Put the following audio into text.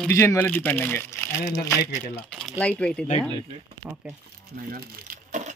Design ಮೇಲೆ depend ಹಂಗೆ. Light weight ಎಲ್ಲ. ಲೈಟ್ ವೆಯ್ಟ್ ಇದೆಯಾ? ಓಕೆ.